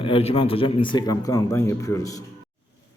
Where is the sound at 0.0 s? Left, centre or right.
Left.